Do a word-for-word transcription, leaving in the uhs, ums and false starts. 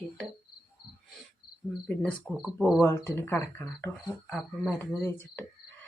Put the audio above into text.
പിന്നെ സ്കൂൾക്ക് പോവുമ്പോഴത്തേന് കിടക്കണം കേട്ടോ. അപ്പം മരുന്ന് തേച്ചിട്ട്.